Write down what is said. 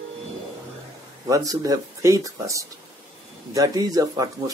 One should have faith first. That is of utmost.